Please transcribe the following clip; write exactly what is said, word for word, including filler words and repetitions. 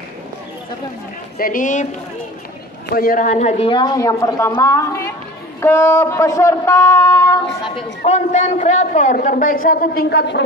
Jadi penyerahan hadiah yang pertama ke peserta konten kreator terbaik satu tingkat.